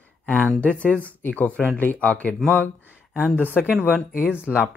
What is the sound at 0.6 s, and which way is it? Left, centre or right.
Speech, left.